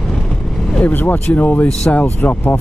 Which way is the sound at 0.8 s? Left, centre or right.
Left.